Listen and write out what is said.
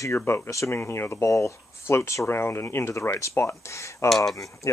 your boat, assuming, you know, the ball floats around and into the right spot. Yeah,